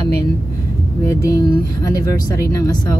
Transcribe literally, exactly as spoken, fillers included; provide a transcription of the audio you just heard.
Namin, wedding anniversary ng asawa.